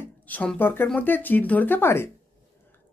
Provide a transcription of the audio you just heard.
সম্পর্কের মধ্যে চিড় ধরতে পারে।